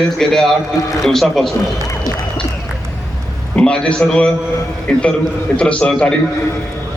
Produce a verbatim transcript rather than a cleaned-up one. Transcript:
गेल्या आठ दिवसापासून माझे सर्व इतर मित्र सहकारी.